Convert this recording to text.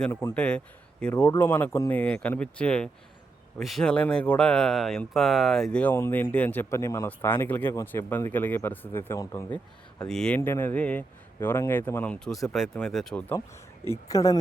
అనుకుంటే ఈ రోడ్లో మనకు కొన్ని కనిపించే విషయాలన్నీ కూడా ఎంత ఇదిగా ఉంది ఏంటి అని చెప్పని మన స్థానికులకే కొంచెం ఇబ్బంది కలిగే పరిస్థితి అయితే ఉంటుంది. అది ఏంటి అనేది వివరంగా అయితే మనం చూసే ప్రయత్నం అయితే చూద్దాం. ఇక్కడ.